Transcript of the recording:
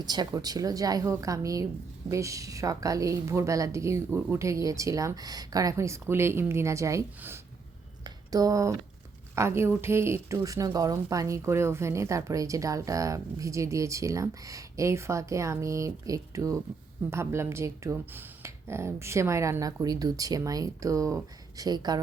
ইচ্ছা করছিল। যাই হোক, আমি বেশ সকালেই ভোরবেলার দিকে উঠে গিয়েছিলাম, কারণ এখন স্কুলে ইমদিনা যাই। তো আগে উঠেই একটু উষ্ণ গরম পানি করে ওভেনে, তারপরে এই যে ডালটা ভিজিয়ে দিয়েছিলাম। এই ফাঁকে আমি একটু ভাবলাম যে একটু সেমাই রান্না করি, দুধ সেমাই। তো সেই কারণে।